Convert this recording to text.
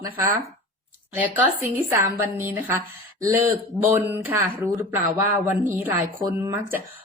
นะคะ แล้วก็สิ่งที่ 3 วันนี้นะคะ เลิกบนค่ะ รู้หรือเปล่าว่าวันนี้หลายคนมักจะ